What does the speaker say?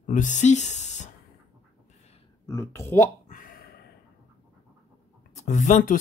Le 6, le 3, 26.